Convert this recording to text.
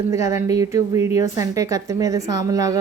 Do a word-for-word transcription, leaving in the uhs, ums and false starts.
ఉంది కదండి. YouTube videos అంటే కత్తి మీద సాములాగా.